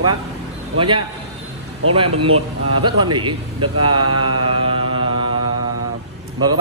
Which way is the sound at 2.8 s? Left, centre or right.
Centre.